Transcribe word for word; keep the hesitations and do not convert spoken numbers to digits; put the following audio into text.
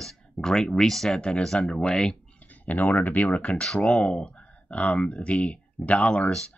Great reset that is underway in order to be able to control um, the dollars.